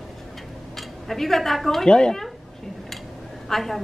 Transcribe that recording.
Have you got that going right now? I have.